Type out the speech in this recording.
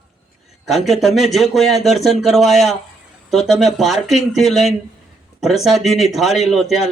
કારણ કે તમે જે કોઈ આ દર્શન કરવા આવ્યા તો તમે પાર્કિંગથી લઈને પ્રસાદીની થાળી લો ત્યાં.